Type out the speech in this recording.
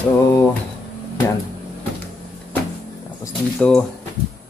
So, yan. Tapos dito,